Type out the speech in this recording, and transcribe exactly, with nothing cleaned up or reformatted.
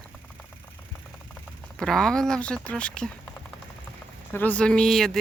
Правила вже трошки розуміє.